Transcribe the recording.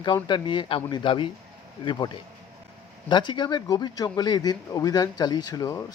Encounter নিয়ে এমনই দাবি রিপোর্টে। দাচিগামের গভীর জঙ্গলে এদিন অভিযান চালিয়েছিল